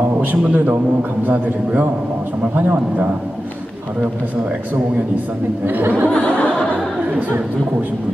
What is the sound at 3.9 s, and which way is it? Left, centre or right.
Speech, right.